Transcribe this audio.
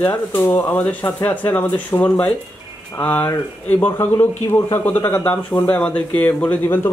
তো আমাদের সাথে আছেন আমাদের সুমন ভাই। আর এই বোরখাগুলো কি বোরখা, কত টাকা দাম সুমন ভাই আমাদেরকে বলে দিবেন। তো।